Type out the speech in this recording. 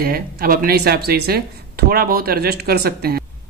है। आप अपने हिसाब से इसे थोड़ा बहुत एडजस्ट कर सकते हैं।